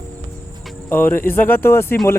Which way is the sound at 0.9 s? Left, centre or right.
Left.